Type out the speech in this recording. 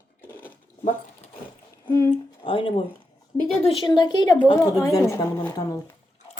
Bak. Aynı boy. Bir de dışındakiyle boyu Ay, tadı aynı. güzelmiş, ben bundan bir tane alayım.